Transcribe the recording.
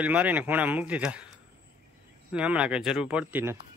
મારીને ખૂણા મૂકી દીધા ને હમણાં કંઈ જરૂર પડતી નથી.